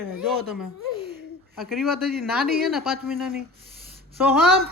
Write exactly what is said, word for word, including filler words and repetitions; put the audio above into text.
જો તમે, આ ક્રીવા તો હજી નાની છે ને, પાંચ મહિનાની. સોહમ.